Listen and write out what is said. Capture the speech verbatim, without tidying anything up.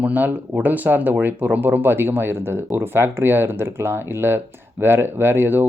முன்னால் உடல் சார்ந்த உழைப்பு ரொம்ப ரொம்ப அதிகமாக இருந்தது. ஒரு ஃபேக்ட்ரியாக இருந்திருக்கலாம், இல்லை வேறு வேறு ஏதோ.